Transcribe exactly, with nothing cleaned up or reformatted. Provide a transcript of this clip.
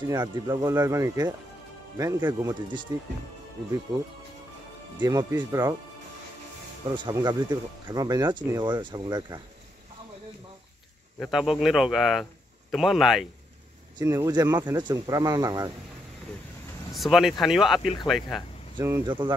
Chini R D block o laimani ke main ke Gomati district Udaipur D M office borok borok samung gabliti khaima baino chini o samung laikha. Tabok nirok tuma nai? Chini o je manthaino chwng pura mana nangnai. Swbani thani o appeal khlaikha? Chwng joto.